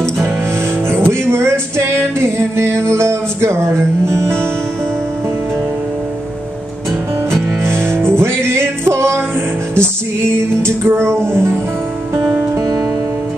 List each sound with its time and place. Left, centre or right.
0.8 s music: right
7.2 s music: right
12.5 s music: right